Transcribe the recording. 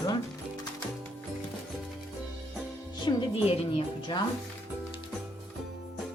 Şimdi diğerini yapacağım.